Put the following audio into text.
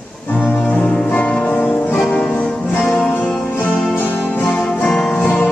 (no speech)